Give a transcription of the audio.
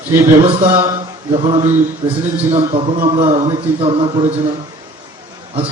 সেই ব্যবস্থা যখন আমি প্রেসিডেন্ট ছিলাম, তখনও আমরা অনেক চিন্তা ভাবনা করেছিলাম।